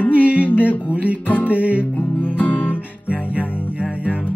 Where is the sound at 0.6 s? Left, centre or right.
Right.